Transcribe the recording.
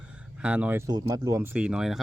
ฮานอยสูตรมัดรวม4นอยนะครับ